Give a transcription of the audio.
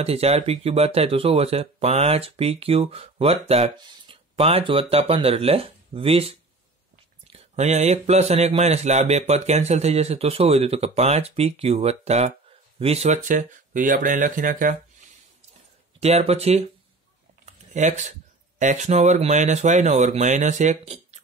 4 PQ બાદ થાય તો શું વધશે? 5 પીક્યુ વત્તા 5 વત્તા 15 એટલે 20. અહીંયા એક પ્લસ અને એક માઇનસ, એટલે આ બે પદ કેન્સલ થઈ જશે. તો શું વધ્યું? તો કે 5 પીક્યુ વત્તા 20 વધશે. તો એ આપણે અહીં લખી નાખ્યા. ત્યાર પછી એક્સ, એક્સનો વર્ગ માઇનસ વાયનો વર્ગ માઇનસ 1.